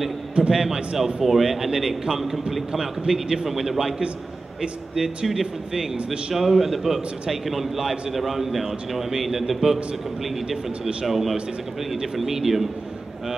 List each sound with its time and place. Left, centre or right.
0.4 s a man's voice: right
0.9 s a man's voice: centre